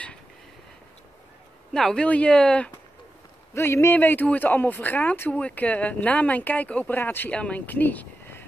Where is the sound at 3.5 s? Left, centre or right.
Left.